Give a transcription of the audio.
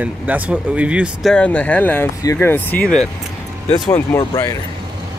And that's what, if you stare on the headlamps, you're gonna see that this one's more brighter.